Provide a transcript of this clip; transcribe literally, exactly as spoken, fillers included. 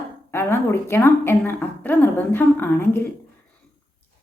വെള്ളം കുടിക്കണം എന്ന് അത്ര നിർബന്ധം ആണെങ്കിൽ.